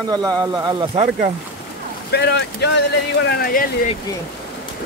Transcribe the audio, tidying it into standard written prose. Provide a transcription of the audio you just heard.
A la zarca. Pero yo le digo a la Nayeli de que.